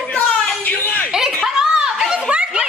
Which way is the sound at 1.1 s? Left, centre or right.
Centre.